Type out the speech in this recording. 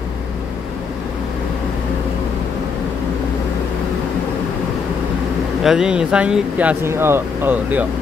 亚新131，嘉兴226。